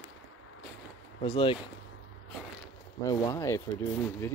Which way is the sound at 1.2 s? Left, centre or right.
Centre.